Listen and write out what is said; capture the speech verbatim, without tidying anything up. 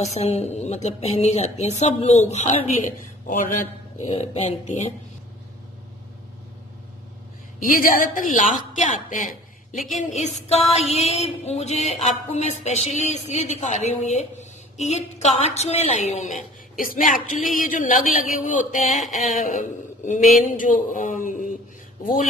पसंद मतलब पहनी जाती हैं, सब लोग, हर औरत पहनती हैं। ये ज्यादातर लाख के आते हैं, लेकिन इसका ये मुझे आपको मैं स्पेशली इसलिए दिखा रही हूँ ये कि ये कांच में लाई हूं मैं। इसमें एक्चुअली ये जो नग लगे हुए होते हैं मेन जो वो।